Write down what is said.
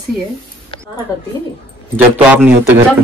है सारा करती है। जब तो आप नहीं होते घर पे।